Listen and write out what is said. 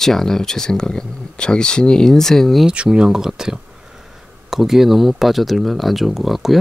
않아요. 제 생각에는. 자기 신이 인생이 중요한 것 같아요. 거기에 너무 빠져들면 안 좋은 것 같고요.